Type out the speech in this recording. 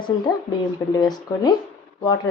ఇంత బియ్యం పిండి వేసుకొని వాటర్.